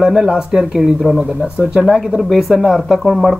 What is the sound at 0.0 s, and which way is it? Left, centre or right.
Speech, centre.